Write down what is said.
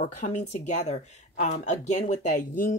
Or coming together again with that yin.